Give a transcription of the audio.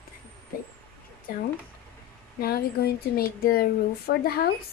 Down. Now we're going to make the roof for the house.